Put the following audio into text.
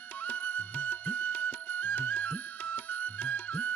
(no speech)